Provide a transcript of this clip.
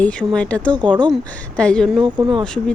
এই সময়টা তো গরম, তাই জন্য কোনো অসুবিধা।